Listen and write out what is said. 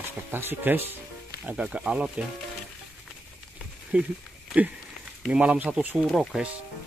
Ekspektasi guys, agak-agak alot ya. Ini malam satu suro guys.